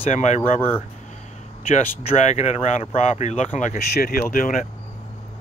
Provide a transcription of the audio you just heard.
Semi-rubber, just dragging it around the property, looking like a shitheel doing it.